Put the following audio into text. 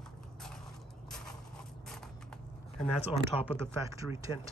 And that's on top of the factory tint.